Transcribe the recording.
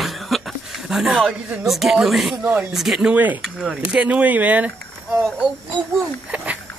Oh no. Oh, he's getting away. He's getting away. He's getting away, man. Oh.